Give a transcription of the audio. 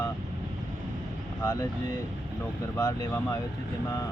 હાલ જ લોક દરબાર લેવામાં આવ્યો છે, જેમાં.